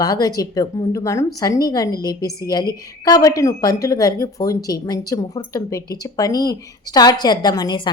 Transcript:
బాగా చెప్పావు, ముందు మనం సన్నీ గారిని లేపేసేయాలి, కాబట్టి నువ్వు పంతులు గారికి ఫోన్ చేయి, మంచి ముహూర్తం పెట్టించి పని స్టార్ట్ చేద్దామనేసి.